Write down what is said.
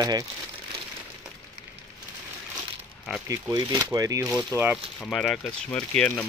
है। आपकी कोई भी क्वेरी हो तो आप हमारा कस्टमर केयर number.